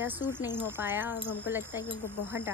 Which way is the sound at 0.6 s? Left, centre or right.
Centre.